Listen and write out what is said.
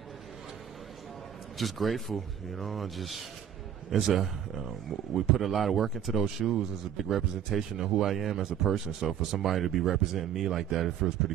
Just grateful, you know. We put a lot of work into those shoes. It's a big representation of who I am as a person. So for somebody to be representing me like that, it feels pretty